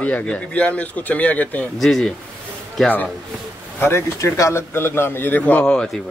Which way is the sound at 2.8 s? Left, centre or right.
Centre.